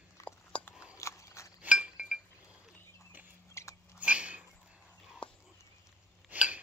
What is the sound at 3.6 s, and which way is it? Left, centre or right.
Biting, left.